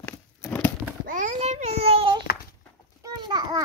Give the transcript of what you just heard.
Beli, beli. Itu ndak.